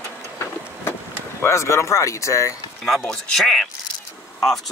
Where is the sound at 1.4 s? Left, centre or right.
Left.